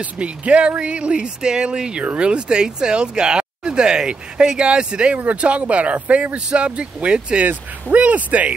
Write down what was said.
It's me, Gary Lee Stanley, your real estate sales guy today. Hey guys, today we're going to talk about our favorite subject, which is real estate.